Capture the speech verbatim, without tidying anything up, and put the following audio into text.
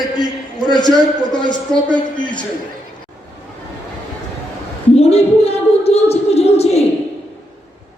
কি করেছেন, কোথায় স্টপেজ দিয়েছেন? মণিপুরে আগুন জ্বলছে তো জ্বলছে।